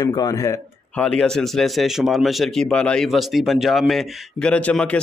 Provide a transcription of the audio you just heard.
इम्कान है। हालिया सिलसिले से शुमाल मशरकी बालाई वस्ती पंजाब में गरज चमक के।